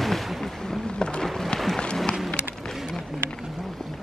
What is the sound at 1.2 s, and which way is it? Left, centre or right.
Run, centre.